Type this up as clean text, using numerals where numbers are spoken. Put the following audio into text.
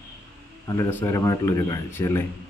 നല്ല രസകരമായിട്ടുള്ളൊരു കാഴ്ചയല്ലേ.